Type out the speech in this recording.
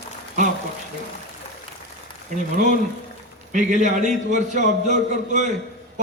हा पक्ष. आणि म्हणून मी गेले 2.5 वर्ष ऑब्झर्व करतोय.